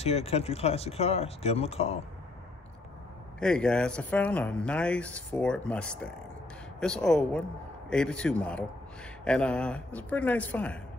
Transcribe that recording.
Here at Country Classic Cars, give them a call. Hey guys, I found a nice Ford Mustang. It's an old one, 82 model, and it's a pretty nice find.